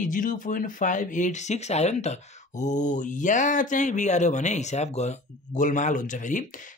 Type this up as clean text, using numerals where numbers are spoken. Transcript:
0.586 आयो नि त। हो, यहाँ चाहिँ बिगाऱ्यो भने हिसाब गोलमाल हुन्छ फेरि।